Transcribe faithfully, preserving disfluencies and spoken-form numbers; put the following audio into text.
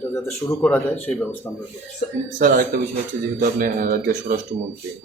যাতে শুরু করা যায় সেই ব্যবস্থা আমরা করছি। স্যার, আরেকটা বিষয় হচ্ছে, যেহেতু আপনি আহ, রাজ্যের স্বরাষ্ট্রমন্ত্রী।